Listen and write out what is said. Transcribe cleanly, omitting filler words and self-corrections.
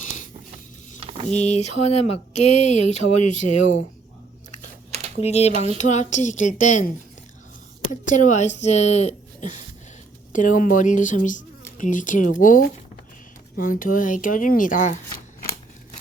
이 선에 맞게 여기 접어주세요. 그리고 이제 망토를 합체시킬 땐 하체로 아이스 드래곤 머리를 잠시 분리시켜주고 망토를 다시 껴줍니다.